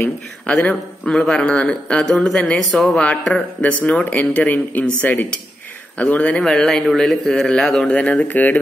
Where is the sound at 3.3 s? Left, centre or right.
Left.